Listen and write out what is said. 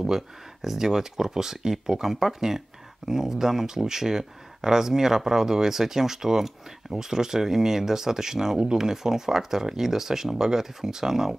Бы сделать корпус и покомпактнее, но в данном случае размер оправдывается тем, что устройство имеет достаточно удобный форм-фактор и достаточно богатый функционал.